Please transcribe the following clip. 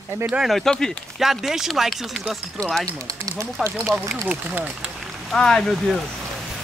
É melhor não. Então, fi, já deixa o like se vocês gostam de trollagem, mano. E vamos fazer um bagulho louco, mano. Ai, meu Deus.